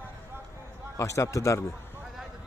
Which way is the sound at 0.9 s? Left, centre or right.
Left.